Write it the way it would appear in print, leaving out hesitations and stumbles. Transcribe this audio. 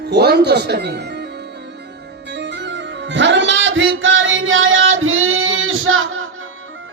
कोण तो शनी? धर्माधिकारी न्यायाधीश.